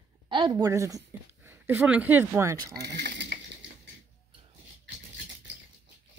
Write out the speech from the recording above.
Edward is running his branch home.